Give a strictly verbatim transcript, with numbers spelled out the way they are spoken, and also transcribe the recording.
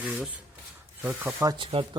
Sonra kapağı çıkarttım.